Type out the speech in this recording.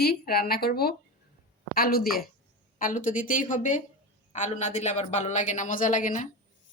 রান্না করব আলু দিয়ে। আলু তো দিতেই হবে, আলু না দিলে আবার ভালো লাগে না, মজা লাগে না।